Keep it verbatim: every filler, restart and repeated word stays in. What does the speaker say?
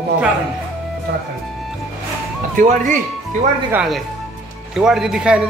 उत्तराखंड। उत्तराखंड। तिवारी जी, तिवारी जी कहाँ गए? तिवारी जी दिखाई नहीं।